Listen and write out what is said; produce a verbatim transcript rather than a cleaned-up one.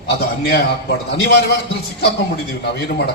ಅದು ಅನ್ಯಾಯ ಆಗ್ಬಾರ್ದು. ಅನಿವಾರ್ಯವಾಗಿ ಅದ್ರಲ್ಲಿ ಸಿಕ್ಕಾಕೊಂಡ್ಬಿಟ್ಟಿದೀವಿ, ನಾವೇನು ಮಾಡಕ್.